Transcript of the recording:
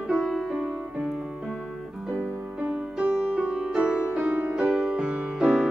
(no speech)